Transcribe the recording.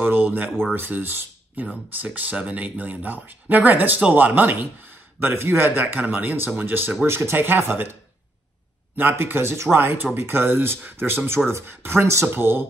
Total net worth is, $6, $7, $8 million. Now, granted, that's still a lot of money, but if you had that kind of money and someone just said, we're just going to take half of it, not because it's right or because there's some sort of principle.